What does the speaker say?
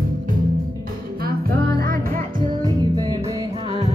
I thought I had to leave it behind.